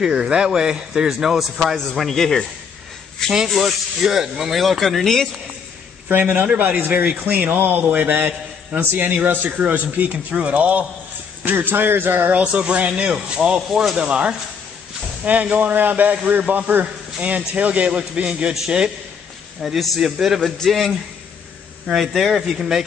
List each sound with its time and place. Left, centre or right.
0.0 s a man's voice: centre
3.4 s speech: centre
6.3 s a man's voice: right
11.4 s speech: right
12.4 s a man's voice: right
15.5 s a man's voice: right
19.6 s speech: centre
20.3 s a man's voice: centre